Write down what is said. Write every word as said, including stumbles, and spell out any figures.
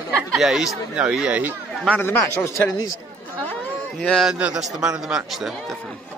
Yeah, he's no, yeah, he man of the match. I was telling these. Yeah, no, that's the man of the match there, definitely.